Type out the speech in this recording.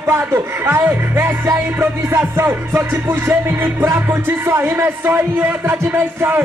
Aê, essa é a improvisação. Sou tipo Gemini pra curtir sua rima é só em outra dimensão.